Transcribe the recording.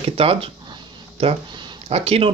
Conectado, tá? Aqui no